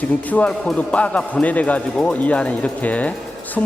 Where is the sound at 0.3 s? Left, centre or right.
Centre.